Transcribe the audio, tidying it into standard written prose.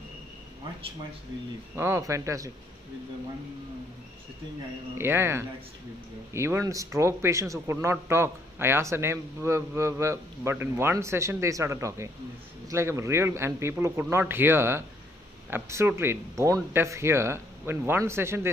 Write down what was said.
Much, much relief. Oh, fantastic. With the one sitting, I relaxed with the... Even stroke patients who could not talk, I asked the name, but in one session they started talking. Yes, yes. It's like a real, and people who could not hear, absolutely bone deaf here, in one session they